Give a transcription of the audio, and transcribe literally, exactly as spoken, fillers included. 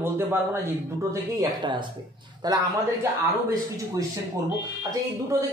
বলতে পারবো না যে দুটো থেকেই একটা আসবে। তাহলে আমাদেরকে আরও বেশ কিছু কোয়েশ্চেন করবো। আচ্ছা, এই দুটো থেকে।